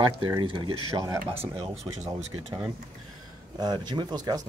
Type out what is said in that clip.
Right there, and he's going to get shot at by some elves, which is always a good time. Did you move those guys in